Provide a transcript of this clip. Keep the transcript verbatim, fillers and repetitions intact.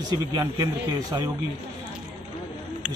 कृषि विज्ञान केंद्र के सहयोगी।